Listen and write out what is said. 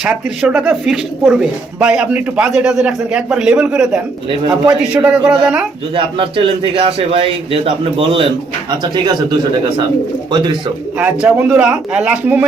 3700 টাকা ফিক্সড পড়বে। ভাই, আপনি একটু বাজেট আছে রাখছেন কি? একবার লেভেল করে দেন। আর 3500 টাকা করা যায় না? যদি আপনার চ্যানেল থেকে আসে ভাই, যেহেতু আপনি বললেন, আচ্ছা ঠিক আছে, 200 টাকা স্যার, 3500। আচ্ছা বন্ধুরা, লাস্ট মোমেন্ট।